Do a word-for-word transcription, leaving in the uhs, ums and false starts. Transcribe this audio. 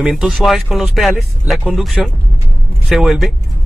Movimientos suaves con los pedales, la conducción se vuelve.